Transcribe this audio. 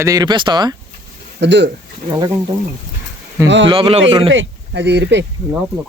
అది ఇరిపేస్తావా? వద్దు, ఎలాగుంటుంది? లోపల ఒకటి ఉంది. అది ఇరిపే. లోపల.